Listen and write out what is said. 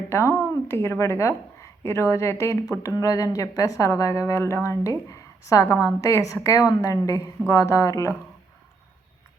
తీరుబడిగా. ఈరోజైతే ఈయన పుట్టినరోజు అని చెప్పేసి సరదాగా వెళ్ళామండి. సగం అంతా ఇసుకే ఉందండి గోదావరిలో.